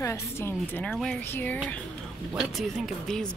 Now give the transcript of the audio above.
Interesting dinnerware here. What do you think of these